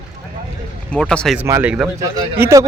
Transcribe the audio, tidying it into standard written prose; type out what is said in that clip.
मोठा साईज माल एकदम. इथं.